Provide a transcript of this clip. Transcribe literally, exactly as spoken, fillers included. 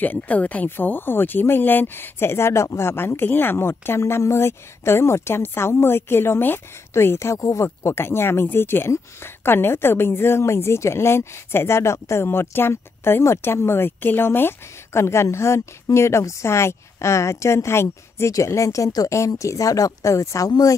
Chuyển từ thành phố Hồ Chí Minh lên sẽ dao động vào bán kính là một trăm năm mươi tới một trăm sáu mươi ki lô mét tùy theo khu vực của cả nhà mình di chuyển. Còn nếu từ Bình Dương mình di chuyển lên sẽ dao động từ một trăm tới một trăm mười ki lô mét. Còn gần hơn như Đồng Xoài, à, Chơn Thành di chuyển lên trên tụi em chỉ dao động từ sáu mươi.